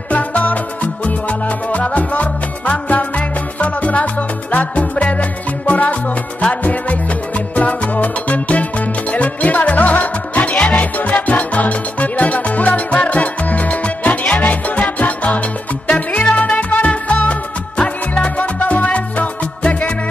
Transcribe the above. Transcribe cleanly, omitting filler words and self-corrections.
Resplandor, junto a la dorada flor, mándame en un solo trazo la cumbre del Chimborazo, la nieve y su resplandor. El clima de Loja, la nieve y su resplandor, y la blancura de Ibarra, la nieve y su resplandor. Te pido de corazón, águila con todo eso, de que me